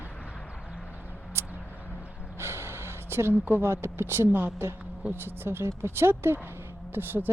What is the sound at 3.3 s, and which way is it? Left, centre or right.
Speech, right.